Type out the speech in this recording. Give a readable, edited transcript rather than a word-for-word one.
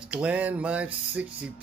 Glenn, my 60.